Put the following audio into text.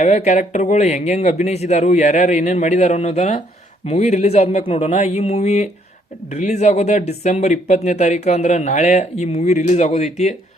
ಯಾವ್ಯಾವ ಕ್ಯಾರೆಕ್ಟರ್ಗಳು ಹೆಂಗೆ ಹೆಂಗೆ ಅಭಿನಯಿಸಿದಾರು, ಯಾರ್ಯಾರು ಏನೇನು ಮಾಡಿದಾರು ಅನ್ನೋದನ್ನ ಮೂವಿ ರಿಲೀಸ್ ಆದ್ಮ್ಯಾಕ ನೋಡೋಣ. ಈ ಮೂವಿ ರಿಲೀಸ್ ಆಗೋದ ಡಿಸೆಂಬರ್ 20ನೇ ತಾರೀಕು, ಅಂದ್ರೆ ನಾಳೆ ಈ ಮೂವಿ ರಿಲೀಸ್ ಆಗೋದೈತಿ.